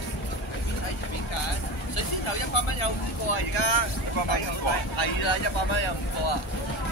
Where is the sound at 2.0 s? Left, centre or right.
Left.